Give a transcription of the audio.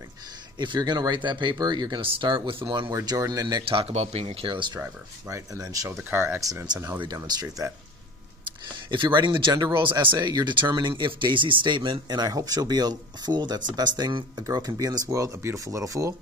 If you're going to write that paper, you're going to start with the one where Jordan and Nick talk about being a careless driver, right? And then show the car accidents and how they demonstrate that. If you're writing the gender roles essay, you're determining if Daisy's statement, and I hope she'll be a fool, that's the best thing a girl can be in this world, a beautiful little fool.